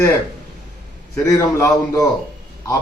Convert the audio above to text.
శరీరం లా ఉందో ఆ.